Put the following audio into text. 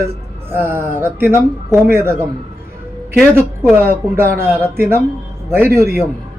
ரத்தினம் கோமேதகம். கேதுக்குண்டான ரத்தினம் வைடூரியம்.